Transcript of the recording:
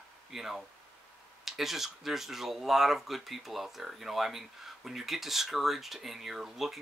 You know, it's just there's a lot of good people out there. You know, I mean, when you get discouraged and you're looking